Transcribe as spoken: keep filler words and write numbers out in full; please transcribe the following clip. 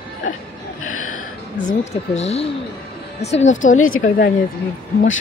Звук такой. Особенно в туалете, когда они машины.